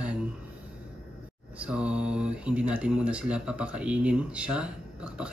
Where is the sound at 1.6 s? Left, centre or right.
Centre.